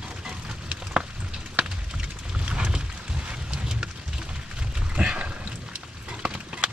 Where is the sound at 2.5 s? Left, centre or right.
Centre.